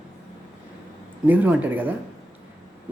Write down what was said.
నెహ్రూ అంటాడు కదా.